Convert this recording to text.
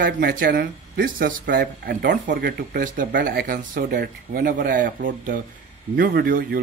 My channel, please subscribe and don't forget to press the bell icon so that whenever I upload the new video, you'll